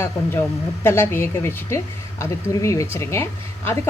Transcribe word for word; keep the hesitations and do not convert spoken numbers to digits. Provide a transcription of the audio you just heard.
கொஞ்சம் முத்தெல்லாம் வேக வச்சுட்டு அது துருவி வச்சுருங்க. அதுக்கு.